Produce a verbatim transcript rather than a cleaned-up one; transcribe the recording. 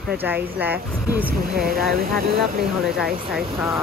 Of days left. It's beautiful here though. We've had a lovely holiday so far.